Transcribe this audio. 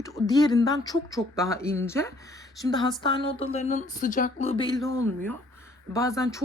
Diğerinden çok çok daha ince. Şimdi hastane odalarının sıcaklığı belli olmuyor. Bazen çok